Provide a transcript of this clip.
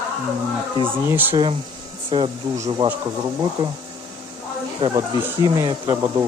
Пізніше це дуже важко зробити. Треба дві хімії, треба довго.